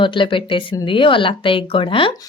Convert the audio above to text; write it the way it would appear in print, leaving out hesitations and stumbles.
నోట్లో పెట్టేసింది వాళ్ళ అత్తయ్యకి కూడా.